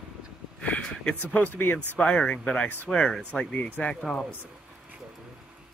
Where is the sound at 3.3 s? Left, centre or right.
Centre.